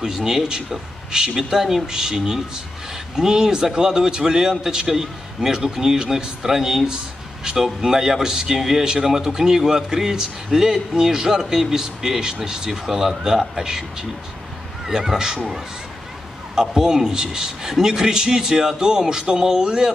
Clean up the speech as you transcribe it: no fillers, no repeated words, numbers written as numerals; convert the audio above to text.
Кузнечиков, щебетанием синиц, дни закладывать в ленточкой между книжных страниц, чтоб ноябрьским вечером эту книгу открыть, летней жаркой беспечности в холода ощутить. Я прошу вас, опомнитесь, не кричите о том, что, мол, лето.